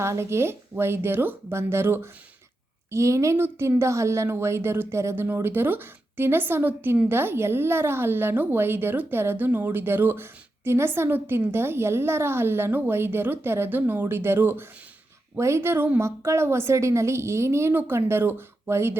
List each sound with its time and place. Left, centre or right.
0.0 s a woman's voice: right
2.9 s a woman's voice: right
3.3 s a woman's voice: right
7.1 s a woman's voice: right